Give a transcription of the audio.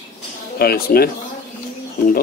और इसमें हम लोग।